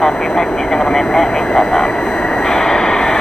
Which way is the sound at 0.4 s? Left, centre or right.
Centre.